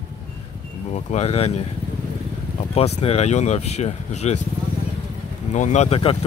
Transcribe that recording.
В Бакларане. Опасный район вообще, жесть. Но надо как-то